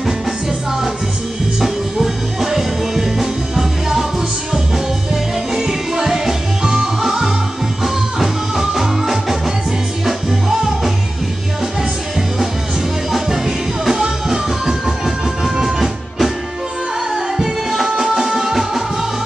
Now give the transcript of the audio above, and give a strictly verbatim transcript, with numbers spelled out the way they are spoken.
熟似一时就阮花花，甘也不相逢的机会。啊啊！阮的亲情好比天顶的星，想欲放弃。